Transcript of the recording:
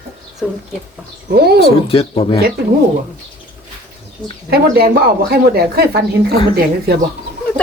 07บ่ โอ้ 07บ่แม่ เจ็ดเป็นงูบ่ไข่มดแดงบ่เอาบ่ไข่มดแดงเคยฝันเห็นไข่มดแดงจักเทื่อบ่